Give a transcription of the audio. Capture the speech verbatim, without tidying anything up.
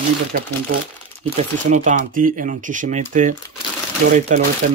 Perché appunto i pezzi sono tanti e non ci si mette l'oretta e l'oretta e